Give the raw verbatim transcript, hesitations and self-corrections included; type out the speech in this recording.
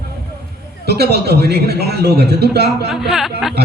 তোকে বলতে হবে না, এখানে গোনার লোক আছে দুটা।